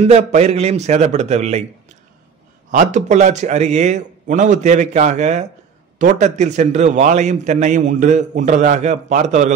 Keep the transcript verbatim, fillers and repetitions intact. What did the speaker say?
எந்த பயிர்களையும் சேதப்படுத்தவில்லை. ஆத்துப்பொள்ளாச்சி அருகே உணவு தேவைக்காக தோட்டத்தில் சென்று வாழையும் தென்னையும் உண்டு உண்டதாக பார்த்தவர்கள்.